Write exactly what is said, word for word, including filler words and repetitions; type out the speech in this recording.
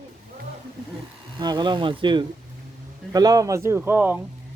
อ่าก็เรามาซื้อ ก็เรามาซื้อของ